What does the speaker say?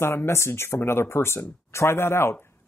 not a message from another person. Try that out.